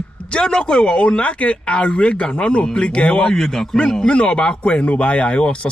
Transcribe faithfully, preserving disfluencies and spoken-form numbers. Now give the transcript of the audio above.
Je no ko wa ona ke awe ga no no click e wo. Mi mi no ba ko e no ba ya yo.